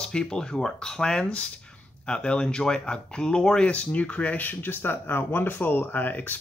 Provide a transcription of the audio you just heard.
People who are cleansed, they'll enjoy a glorious new creation. Just that wonderful